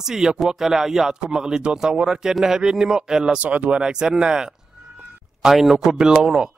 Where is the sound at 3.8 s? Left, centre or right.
Centre.